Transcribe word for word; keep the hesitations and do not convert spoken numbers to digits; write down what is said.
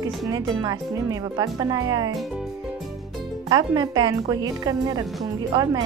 किसने जन्माष्टमी मेवा पाक बनाया है। अब मैं पैन को हीट करने रख दूंगी और मैं।